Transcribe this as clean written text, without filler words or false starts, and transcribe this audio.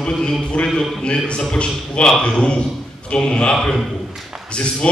Не утворити, не започаткувати рух в тому напрямку зі створенням.